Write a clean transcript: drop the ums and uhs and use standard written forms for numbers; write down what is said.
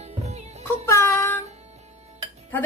쿡방!